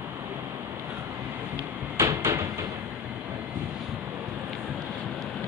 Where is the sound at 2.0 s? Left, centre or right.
Right.